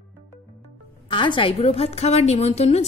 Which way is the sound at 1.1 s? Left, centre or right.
Centre.